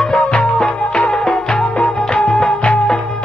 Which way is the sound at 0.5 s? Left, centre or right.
Left.